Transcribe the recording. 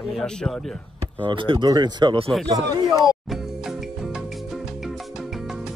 Men jag körde ju. Ja, okej, då går det inte så jävla snabbt.